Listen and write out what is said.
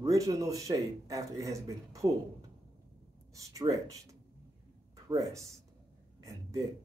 Original shape after it has been pulled, stretched, pressed, and bent.